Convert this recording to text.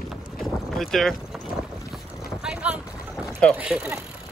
Right there. Hi, Mom. Okay.